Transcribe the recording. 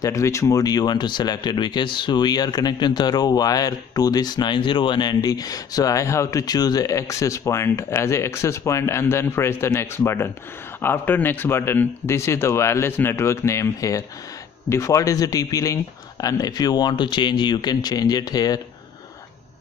That which mode you want to select it, because we are connecting thorough wire to this 901ND, so I have to choose the access point as a access point and then press the next button. After next button, this is the wireless network name here. Default is a TP-Link, and if you want to change, you can change it here.